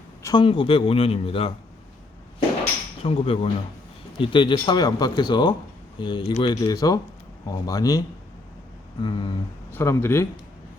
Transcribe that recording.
1905년입니다. 1905년. 이때 이제 사회 안팎에서 이거에 대해서 많이 사람들이